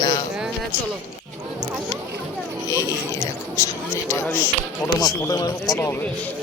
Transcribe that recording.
হ্যাঁ, চলো। এই দেখো সামনেটা। ফটো হবে।